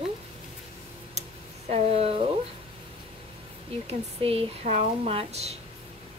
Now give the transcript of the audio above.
So you can see how much.